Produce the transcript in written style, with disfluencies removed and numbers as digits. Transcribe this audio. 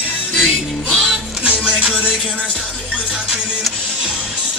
They mad 'cause they cannot stop me.